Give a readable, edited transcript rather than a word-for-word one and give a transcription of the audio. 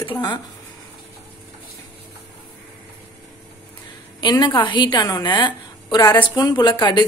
எண்ணெய் ஹீட் ஆனோடனே ஒரு அரை ஸ்பூன் போல் கடுகு.